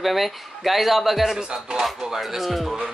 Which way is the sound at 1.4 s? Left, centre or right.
Centre.